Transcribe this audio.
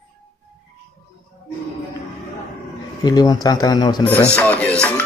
ಇಲ್ಲಿ ಒಂದು ಸಾಂಗ್ ತಗೊಂಡು ನೋಡಿ ಸ್ನೇಹಿತರೆ.